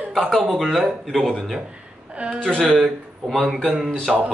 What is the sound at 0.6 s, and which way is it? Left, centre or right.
A man's voice, centre.